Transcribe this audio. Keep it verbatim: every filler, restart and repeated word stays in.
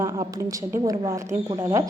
அப்படின்னு சொல்லி ஒரு வார்த்தையும் கூடலை.